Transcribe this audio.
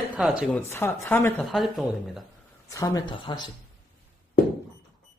지금 4m 40 정도 됩니다. 4m 40.